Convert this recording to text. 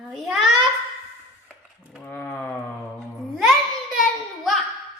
Now we have Wow. London watch.